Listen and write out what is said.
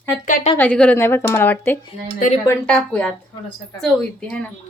ह्यात काय टाकायची गरज नाही बरं का मला वाटते, तरी पण टाकूयात, थोडंसं. चव येते है ना.